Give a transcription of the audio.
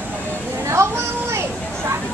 Oh, wait, wait, wait.